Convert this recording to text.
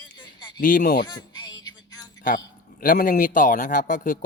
รีโมท ครับ แล้วมันยังมีต่อนะครับ ก็คือ